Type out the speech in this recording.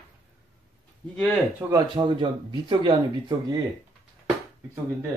이게 저가 믹서기 아니에요, 믹서기. 믹서기인데.